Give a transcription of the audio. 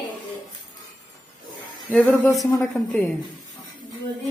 ಎದ್ರ ದೋಸೆ ಮಾಡಕಂತಿ?